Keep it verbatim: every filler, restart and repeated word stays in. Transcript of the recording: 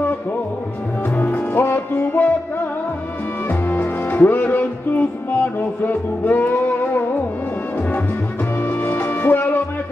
Ojos o tu boca, fueron tus manos o tu voz. Fue a lo mejor.